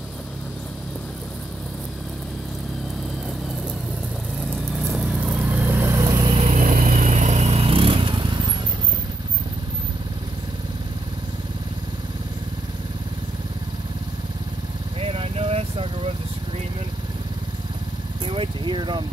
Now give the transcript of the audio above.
Man, I know that sucker wasn't screaming. Can't wait to hear it on